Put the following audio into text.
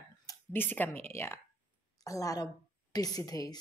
Busy kami, yeah. A lot of busy days.